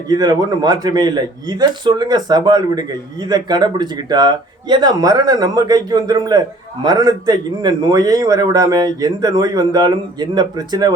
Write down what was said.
இதில் ஒன்றும் மாற்றமே இல்லை. இதை சொல்லுங்க, சவால் விடுங்க. இதை கடைபிடிச்சிக்கிட்டா, ஏன்னா மரணம் நம்ம கைக்கு வந்துடும்ல. மரணத்தை இன்ன நோயையும் வரவிடாம, எந்த நோய் வந்தாலும் என்ன பிரச்சனை.